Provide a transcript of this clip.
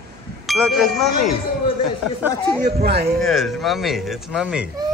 Look, there's Mommy. She's watching you cry. Yes, Mommy. It's Mommy.